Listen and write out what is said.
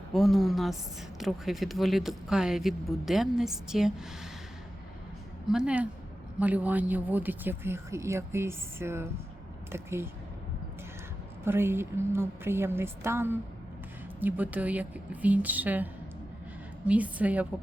Воно у нас трохи відволікає від буденності. Мене малювання вводить якийсь такий, ну, приємний стан, нібито як в інше місце я.